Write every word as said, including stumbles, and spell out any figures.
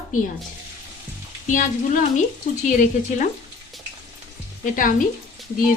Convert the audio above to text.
পেঁয়াজ, পেঁয়াজগুলো আমি কুচিয়ে রেখেছিলাম, এটা আমি দিয়ে।